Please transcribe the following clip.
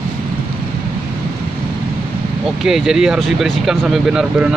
Oke, jadi harus dibersihkan sampai benar-benar.